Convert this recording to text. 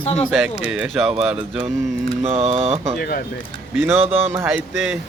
দেখে সবার জন্য বিনোদন হাইতে।